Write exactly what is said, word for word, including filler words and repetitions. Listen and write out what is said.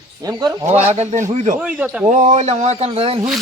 એમ કરું? હવે આગળ જઈને હુઈ દો. હુઈ દો તમે. ઓલે હું કન જઈને હુઈ.